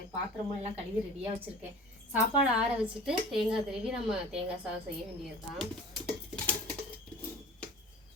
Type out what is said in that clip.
பாத்திரமும் எல்லாம் கழுவி ரெடியாக வச்சுருக்கேன். சாப்பாடு ஆற வச்சுட்டு தேங்காய் திருவி நம்ம தேங்காய் சாதம் செய்ய வேண்டியது தான்.